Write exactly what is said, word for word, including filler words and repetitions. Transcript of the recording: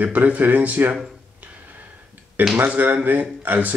De preferencia el más grande al